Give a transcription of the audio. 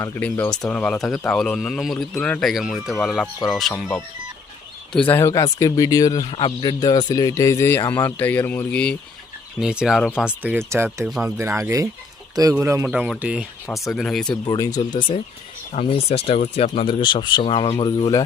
Marketing ব্যবস্থাপনা ভালো থাকে, তাহলে অন্যান্য মুরগির তুলনায় টাইগার মুরগিতে ভালো লাভ করাও সম্ভব। তো যাই হোক, আজকে ভিডিওর আপডেট দেওয়া ছিল এটাই যে আমার টাইগার মুরগি নিয়েছিল আরও 4 থেকে 5 দিন আগে। তো এগুলো মোটামুটি 5-6 দিন হয়ে গেছে, ব্রুডিং চলতেছে। আমি চেষ্টা করছি আপনাদেরকে সবসময় আমার মুরগিগুলো।